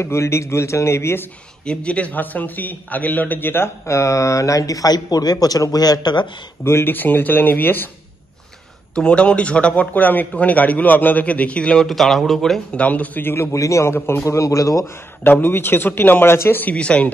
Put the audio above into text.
Dual disc, dual channel ABS। FZS version 3 আগের লটের যেটা 95 পড়বে, 95,000 টাকা, dual disc, single channel ABS। তো মোটামুটি ঝটাপট করে আমি একটুখানি গাড়িগুলো আপনাদেরকে দেখিয়ে দিলাম একটু তাড়াহুড়ো করে। দাম দস্তুর যেগুলো বলিনি আমাকে ফোন করবেন, বলে দেবো। WB 66 number আছে, সিবি শাইনটা।